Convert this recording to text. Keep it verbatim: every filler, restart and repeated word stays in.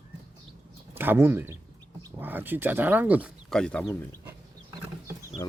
다 묻네. 와, 진짜 짜잘한 것까지 다 묻네.